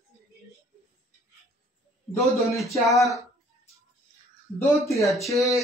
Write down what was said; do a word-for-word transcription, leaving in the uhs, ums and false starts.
दो दूनी चार, दो तिया छः।